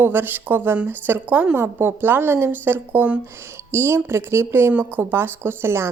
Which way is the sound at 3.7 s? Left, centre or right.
Right.